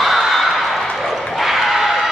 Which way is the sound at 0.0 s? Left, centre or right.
Centre.